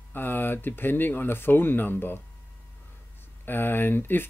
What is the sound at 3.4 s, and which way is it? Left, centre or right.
Speech, left.